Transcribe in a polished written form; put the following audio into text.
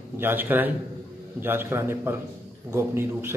जांच कराई। जांच कराने पर गोपनीय रूप से।